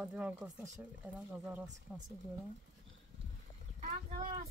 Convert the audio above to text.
دیوان گفتن شو الان غذا راست کنسو دارم.